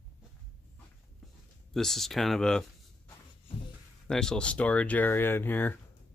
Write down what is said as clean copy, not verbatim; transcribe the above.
This is kind of a nice little storage area in here.